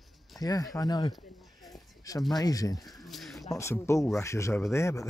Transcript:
Yeah, I know. It's amazing. Lots of bulrushes over there, but